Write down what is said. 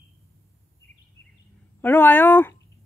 얼른 와요.